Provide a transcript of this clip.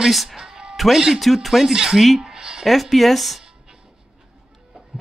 Is 22, 23 FPS.